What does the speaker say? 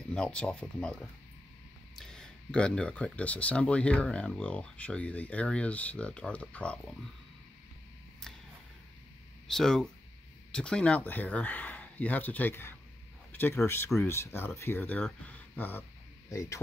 It melts off of the motor. Go ahead and do a quick disassembly here, and we'll show you the areas that are the problem. So to clean out the hair, you have to take particular screws out of here. They're a